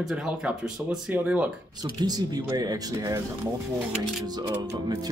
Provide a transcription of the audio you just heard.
Printed helicopters, so let's see how they look. So PCBWay actually has multiple ranges of material.